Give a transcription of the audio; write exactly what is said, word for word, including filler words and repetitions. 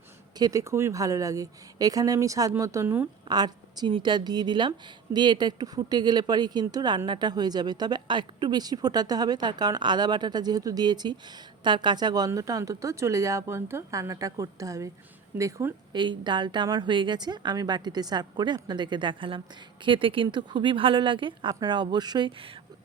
খেতে খুবই ভালো লাগে। এখানে আমি স্বাদ মতো নুন আর চিনিটা দিয়ে দিলাম। দিয়ে এটা একটু ফুটে গেলে পরেই কিন্তু রান্নাটা হয়ে যাবে। তবে একটু বেশি ফোটাতে হবে, তার কারণ আদা বাটাটা যেহেতু দিয়েছি তার কাঁচা গন্ধটা অন্তত চলে যাওয়া পর্যন্ত রান্নাটা করতে হবে। দেখুন এই ডালটা আমার হয়ে গেছে, আমি বাটিতে সার্ভ করে আপনাদেরকে দেখালাম। খেতে কিন্তু খুবই ভালো লাগে, আপনারা অবশ্যই।